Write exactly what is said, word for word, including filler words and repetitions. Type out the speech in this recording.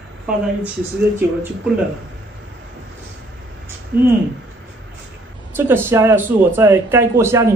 放在一起时间久了就不冷了。嗯，这个虾呀是我在盖锅虾里。